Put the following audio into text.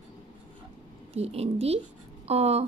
DND O.